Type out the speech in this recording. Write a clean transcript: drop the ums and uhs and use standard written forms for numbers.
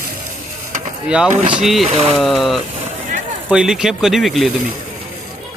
यावर्षी पहिली खेप कधी विकली तुम्ही?